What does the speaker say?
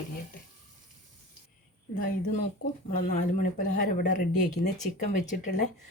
ഇതാ ഇത് നോക്കൂ, നമ്മളെ 4 മണി പലഹാരം ഇവിടെ റെഡിയാക്കുന്നത് ചിക്കൻ വെച്ചിട്ടുള്ള.